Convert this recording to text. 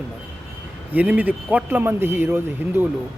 8 కోట్ల మంది ఈరోజు హిందువులు.